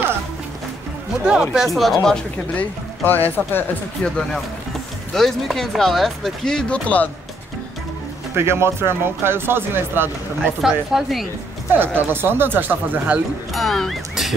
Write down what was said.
Mudei uma peça lá de baixo que eu quebrei. Ó, essa aqui, ó, do anel. 2.500 reais, essa daqui e do outro lado. Peguei a moto do seu irmão, caiu sozinho na estrada. A moto velha. Sozinho? É, eu tava só andando, você acha que tava fazendo rally? Ah.